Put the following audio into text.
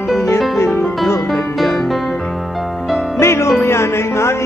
လူရင်တွေ့လို့ပြောလိုက်ရမေ့လို့မရနိုင်ပါ။